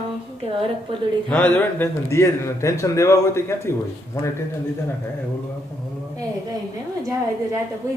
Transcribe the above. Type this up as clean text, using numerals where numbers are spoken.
શું કહેવાય, હરખ પદુડી. ના જવાય ને, ટેન્શન દે, ટેન્શન દેવા હોય તો ક્યાંથી હોય? મને ટેન્શન દીધા ના ખાય, ઓલું આપો, ઓલું આપો. એ કઈ નહીં હો, જવા દે, રાતે.